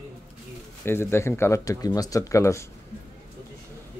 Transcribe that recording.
এই যে দেখেন কালারটা কি, মাস্টার্ড কালার।